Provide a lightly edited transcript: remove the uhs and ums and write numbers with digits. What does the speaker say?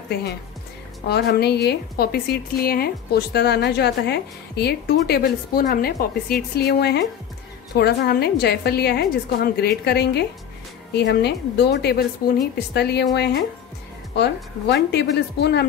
हैं। और हमने ये पॉपी सीड्स लिए हैं, पोस्ता दाना जो आता है ये 2 टेबल स्पून हमने पॉपी सीड्स लिए हुए हैं। थोड़ा सा हमने जायफल लिया है जिसको हम ग्रेट करेंगे। ये हमने 2 टेबल स्पून ही पिस्ता लिए हुए हैं और 1 टेबल स्पून हमने।